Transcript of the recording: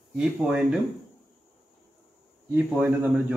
ഈ പോയിന്റും ഈ പോയിന്റും തമ്മിൽ.